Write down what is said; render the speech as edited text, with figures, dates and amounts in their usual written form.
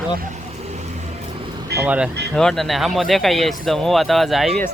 અમારે રોડ અને હામો દેખાય સીધો મહુવા તળાજા હાઈવે.